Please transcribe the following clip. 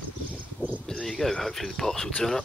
So there you go, hopefully the parts will turn up.